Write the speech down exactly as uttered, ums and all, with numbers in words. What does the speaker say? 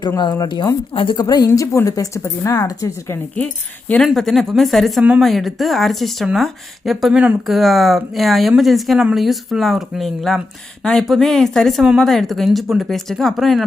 விட்டுருங்க அதுங்களாட்டியும். அதுக்கப்புறம் இஞ்சி பூண்டு பேஸ்ட்டு பார்த்தீங்கன்னா அரைச்சி வச்சுருக்கேன் இன்றைக்கி. என்னென்னு பார்த்தீங்கன்னா, எப்போவுமே சரிசமமாக எடுத்து அரைச்சி வச்சிட்டோம்னா எப்போவுமே நமக்கு எமர்ஜென்சிக்கு நம்மளுக்கு யூஸ்ஃபுல்லாக இருக்கும் இல்லைங்களா? நான் எப்போவுமே சரிசமமாக தான் எடுத்துக்குவேன் இஞ்சி பூண்டு பேஸ்ட்டுக்கு. அப்புறம் என்ன.